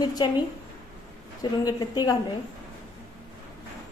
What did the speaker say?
मिरच्या मी चिरून घेतल्या ते घालूया.